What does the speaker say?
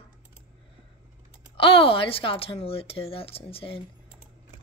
Oh, I just got a ton of loot too. That's insane.